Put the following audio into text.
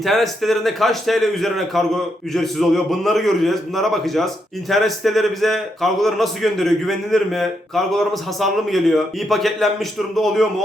İnternet sitelerinde kaç TL üzerine kargo ücretsiz oluyor? Bunları göreceğiz. Bunlara bakacağız. İnternet siteleri bize kargoları nasıl gönderiyor? Güvenilir mi? Kargolarımız hasarlı mı geliyor? İyi paketlenmiş durumda oluyor mu?